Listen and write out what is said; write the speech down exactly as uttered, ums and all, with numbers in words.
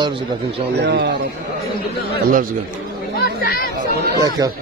يرزقك ان شاء الله. يا رب. الله يرزقك. لك.